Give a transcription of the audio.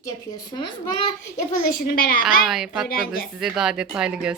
Yapıyorsunuz. Bunu yapılışını beraber Ay patladı. öğreneceğiz. Size daha detaylı göstereyim.